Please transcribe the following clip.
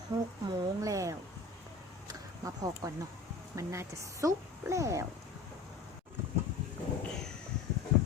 6 โมงแล้ว มาผ่อก่อนเนาะ มันน่าจะสุกแล้ว